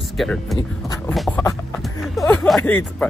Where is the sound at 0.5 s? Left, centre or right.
Centre.